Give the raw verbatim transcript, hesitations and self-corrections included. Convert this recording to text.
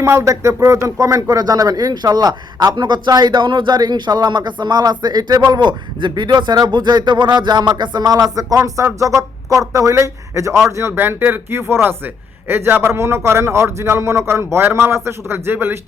মাল দেখতে প্রয়োজন কমেন্ট করে জানাবেন, ইনশাল্লাহ আপনাকে চাহিদা অনুযায়ী ইনশাল্লাহ আমার কাছে মাল আছে। এটাই বলবো যে ভিডিও ছাড়া বুঝাইতে না যে আমার কাছে মাল আছে। কনসার্ট জগৎ করতে হইলেই এই যে অরিজিনাল ব্যান্ডের কিউ ফোর আছে, এই যে আবার মনে করেন অরিজিনাল মনে করেন বয়ের মাল আছে, শুধু খালি জেবিএল।